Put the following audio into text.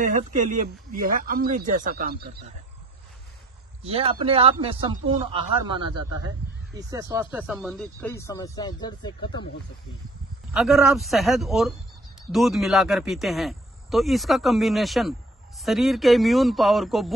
सेहत के लिए यह अमृत जैसा काम करता है। यह अपने आप में संपूर्ण आहार माना जाता है। इससे स्वास्थ्य संबंधित कई समस्याएं जड़ से खत्म हो सकती हैं। अगर आप शहद और दूध मिलाकर पीते हैं तो इसका कॉम्बिनेशन शरीर के इम्यून पावर को।